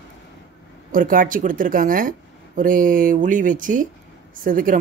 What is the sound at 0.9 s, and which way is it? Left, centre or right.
Speech, right.